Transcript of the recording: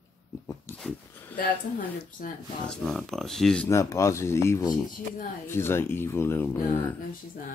That's 100% positive. That's not positive. She's not positive. She's evil. She's not evil. She's like evil little bird. No, she's not.